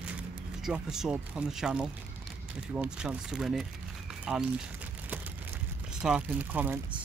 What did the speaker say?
Just drop a sub on the channel if you want a chance to win it, and just type in the comments.